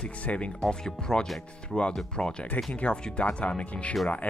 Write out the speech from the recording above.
Saving of your project throughout the project, taking care of your data, making sure that